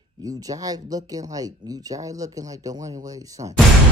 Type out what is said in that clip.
You jive looking like the one way son.